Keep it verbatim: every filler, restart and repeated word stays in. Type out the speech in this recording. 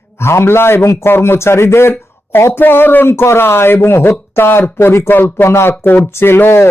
হামলা এবং কর্মচারীদের অপহরণ করা এবং হত্যার পরিকল্পনা করছিল।